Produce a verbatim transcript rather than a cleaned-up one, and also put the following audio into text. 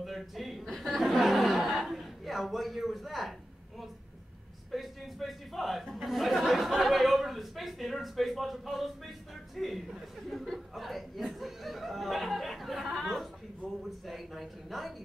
thirteen. Yeah, what year was that? Well, Space Teen Space T five. I spaced my way over to the Space Theater and Space Watch Apollo Space thirteen. Okay, yeah, see, um, most people would say nineteen ninety.